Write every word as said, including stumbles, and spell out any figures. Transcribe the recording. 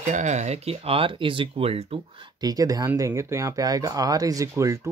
क्या आया है कि are is equal to, ठीक है, ध्यान देंगे तो यहाँ पे आएगा are is equal to.